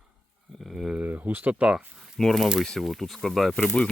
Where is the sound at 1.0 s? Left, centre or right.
Right.